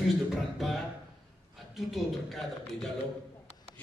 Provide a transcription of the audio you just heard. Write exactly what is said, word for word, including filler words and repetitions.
De prendre part à tout autre cadre de dialogue.